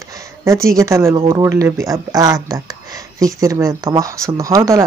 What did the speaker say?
نتيجة للغرور اللي بيبقى عندك. في كتير من التمحص النهاردة.